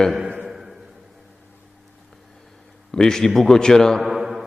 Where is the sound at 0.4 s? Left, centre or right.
Centre.